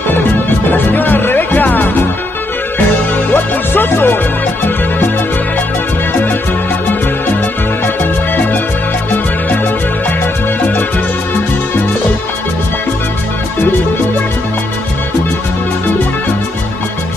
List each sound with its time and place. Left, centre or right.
0.7 s music: left
3.3 s music: left